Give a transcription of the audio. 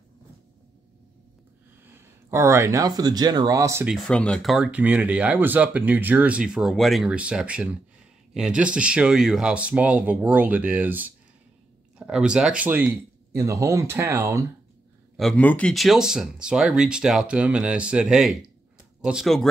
All right, now for the generosity from the card community. I was up in New Jersey for a wedding reception, and just to show you how small of a world it is, I was actually in the hometown of Mookie Chilson. So I reached out to him and I said, hey, let's go grab